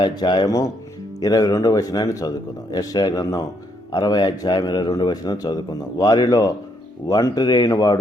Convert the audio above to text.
అధ్యాయము 22వ వచనాన్ని చదువుకుందాం. యెషయా గ్రంథం 60 అధ్యాయం 22వ వచనం చదువుకుందాం. వారిలో ఒంటరి అయిన వాడు.